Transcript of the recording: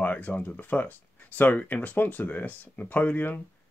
Alexander I. So in response to this, Napoleon